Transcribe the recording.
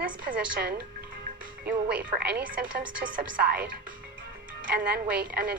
This position, you will wait for any symptoms to subside and then wait an